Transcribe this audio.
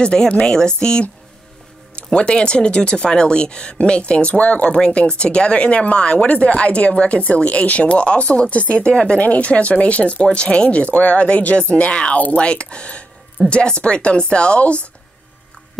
They have made. Let's see what they intend to do to finally make things work or bring things together in their mind. What is their idea of reconciliation? We'll also look to see if there have been any transformations or changes, or are they just now like desperate themselves?